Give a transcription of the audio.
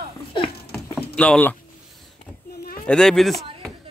لا والله. هذا بيدس.